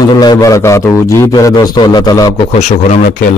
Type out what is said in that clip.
वबरकातुहू। जी प्यारे दोस्तों, अल्लाह ताला आपको खुश खुर्रम रखे।